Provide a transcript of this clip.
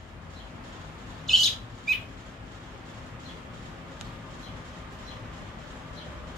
(no speech)